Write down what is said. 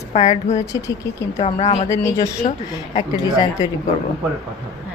Inspired হয়েছি ঠিকই, কিন্তু আমরা আমাদের নিজস্ব একটা ডিজাইন তৈরি করব। উপরের কথা।